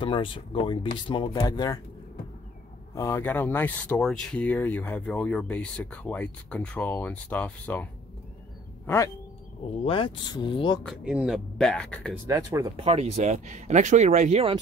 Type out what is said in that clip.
Customers going beast mode back there. Got a nice storage here. You have all your basic light control and stuff. So, all right, let's look in the back because that's where the party's at. And actually right here, I'm